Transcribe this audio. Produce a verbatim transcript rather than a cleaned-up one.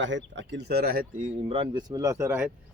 आहेत, अखिल सर आहेत, इ- इम्रान बिस्मिल्ला सर आहेत.